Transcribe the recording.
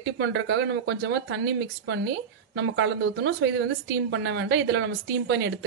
பண்ணுறதுக்காக நம்ம கொஞ்சமாக தண்ணி மிக்ஸ் பண்ணி நம்ம கலந்து ஊற்றணும். ஸோ இது வந்து ஸ்டீம் பண்ண வேண்டாம், இதில் நம்ம ஸ்டீம் பண்ணி எடுத்து.